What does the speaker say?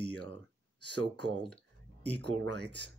The so-called equal rights.